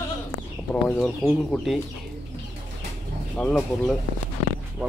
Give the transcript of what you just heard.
அப்புறம் இது ஒரு பொங்கு குட்டி, நல்ல பொருள்.